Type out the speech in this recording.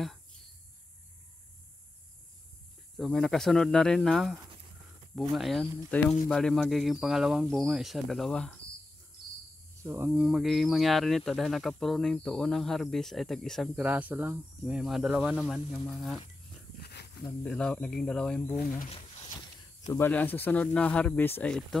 So may nakasunod na rin na bunga, ayan. Ito yung bali magiging pangalawang bunga, isa, dalawa. So ang magiging mangyari nito, dahil naka-pruning to, unang harvest ay tag isang piraso lang. May mga dalawa naman, yung mga naging dalawa yung bunga. So bali ang susunod na harvest ay ito.